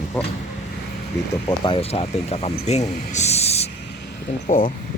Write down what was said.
Po. Dito po tayo sa ating Kakampink. Ito po.